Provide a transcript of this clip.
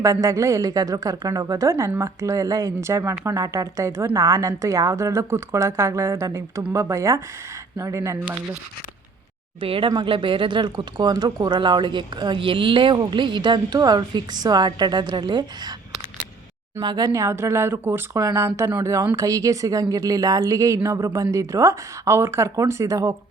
ಬಂದಾಗಲೇ ಎಲ್ಲಿಗಾದರೂ ಕರ್ಕೊಂಡು ಹೋಗೋದು. ನನ್ನ ಮಕ್ಕಳು ಎಲ್ಲ ಎಂಜಾಯ್ ಮಾಡ್ಕೊಂಡು ಆಟ ಆಡ್ತಾಯಿದ್ವು. ನಾನಂತೂ ಯಾವುದ್ರಲ್ಲೂ ಕೂತ್ಕೊಳ್ಳೋಕ್ಕಾಗಲ್ಲ, ನನಗೆ ತುಂಬ ಭಯ. ನೋಡಿ ನನ್ನ ಮಗಳು, ಬೇಡ ಮಗಳೇ ಬೇರೆದ್ರಲ್ಲಿ ಕೂತ್ಕೊ ಅಂದರೂ ಕೂರಲ್ಲ ಅವಳಿಗೆ. ಎಲ್ಲೇ ಹೋಗಲಿ ಇದಂತೂ ಅವಳು ಫಿಕ್ಸು ಆಟ ಆಡೋದ್ರಲ್ಲಿ. ಮಗನ ಯಾವುದ್ರಲ್ಲಾದರೂ ಕೂರಿಸ್ಕೊಳ್ಳೋಣ ಅಂತ ನೋಡಿದೆ, ಅವ್ನ ಕೈಗೆ ಸಿಗಂಗಿರಲಿಲ್ಲ. ಅಲ್ಲಿಗೆ ಇನ್ನೊಬ್ಬರು ಬಂದಿದ್ದರು, ಅವ್ರು ಕರ್ಕೊಂಡು ಸೀದಾ ಹೋಗಿ.